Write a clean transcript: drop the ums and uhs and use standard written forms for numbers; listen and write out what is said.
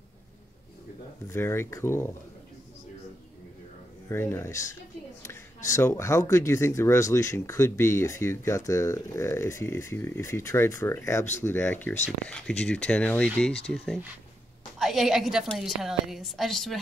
Very cool. Very nice. So how good do you think the resolution could be if you got the if you tried for absolute accuracy? Could you do 10 LEDs, do you think? I could definitely do 10 LEDs. I just would.